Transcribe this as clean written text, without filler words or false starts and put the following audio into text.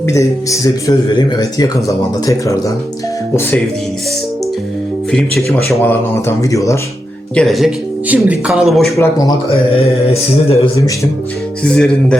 Bir de size bir söz vereyim. Evet, yakın zamanda tekrardan o sevdiğiniz film çekim aşamalarını anlatan videolar gelecek. Şimdi kanalı boş bırakmamak, sizi de özlemiştim. Sizlerin de.